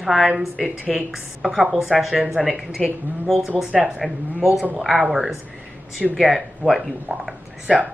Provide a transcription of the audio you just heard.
Sometimes it takes a couple sessions and it can take multiple steps and multiple hours to get what you want. So